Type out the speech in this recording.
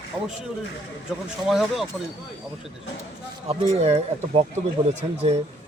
অবশ্যই উনি যখন সময় হবে তখনই অবশ্যই দেশে। আপনি একটা বক্তব্যে বলেছেন যে